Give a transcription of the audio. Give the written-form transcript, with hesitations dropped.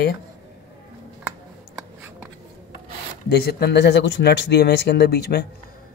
देख सकते हैं अंदर से ऐसे कुछ नट्स दिए हुए हैं इसके अंदर बीच में।